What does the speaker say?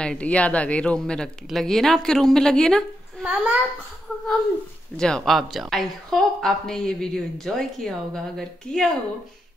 याद आ गई, रूम में रखी लगी है ना, आपके रूम में लगी है ना। मामा जाओ आप जाओ। I hope आपने ये वीडियो एंजॉय किया होगा। अगर किया हो।